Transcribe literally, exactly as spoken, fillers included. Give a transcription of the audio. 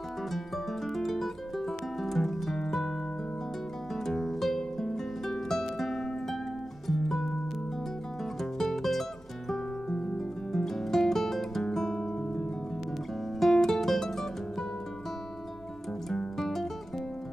(no speech)